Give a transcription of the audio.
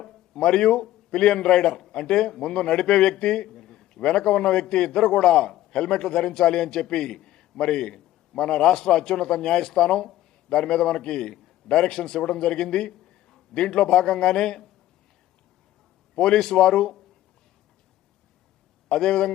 మరియు pillion rider అంటే ముందు నడిపే వ్యక్తి, వెనక ఉన్న వ్యక్తి ఇద్దరు కూడా హెల్మెట్లు ధరించాలి అని చెప్పి మరి మన రాష్ట్ర అత్యున్నత న్యాయస్థానం దాని మీద మనకి డైరెక్షన్స్ ఇవ్వడం జరిగింది. దీంట్లో భాగంగానే పోలీసు వారు అదేవిధంగా.